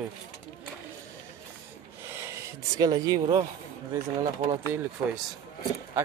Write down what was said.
Diskalar yevro, rezinalar holati 50%.